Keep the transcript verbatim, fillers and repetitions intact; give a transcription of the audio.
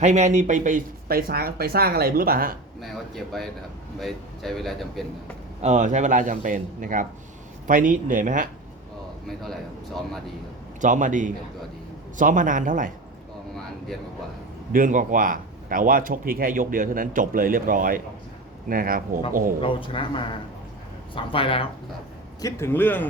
ให้แม่นี่ไปไปไปสร้างไปสร้างอะไรหรือเปล่าฮะ แม่ก็เก็บไว้นะครับไว้ใช้เวลาจำเป็นครับ เออใช้เวลาจำเป็นนะครับ ไฟต์นี้เหนื่อยไหมฮะ ก็ไม่เท่าไหร่ครับซ้อมมาดีครับ ซ้อมมาดี เตรียมตัวดี ซ้อมมานานเท่าไหร่ ก็ประมาณเดือนกว่า เดือนกว่าๆแต่ว่าชกเพียงแค่ยกเดียวเท่านั้นจบเลยเรียบร้อยนะครับผม เรา โอ้โห เราชนะมาสามไฟต์แล้ว ๆครับ คิดถึงเรื่อง